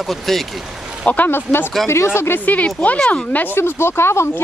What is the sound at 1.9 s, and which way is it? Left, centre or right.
Speech, left.